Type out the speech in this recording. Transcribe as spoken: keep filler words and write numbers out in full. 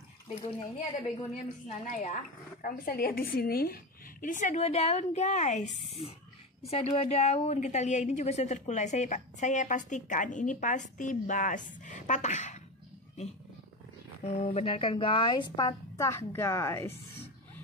Begonia ini ada begonia Missus Nana ya. Kamu bisa lihat di sini. Ini sudah dua daun guys. Bisa dua daun. Kita lihat ini juga sudah terkulai. Saya saya pastikan ini pasti bas patah. Nih. Oh, benar kan guys, patah guys.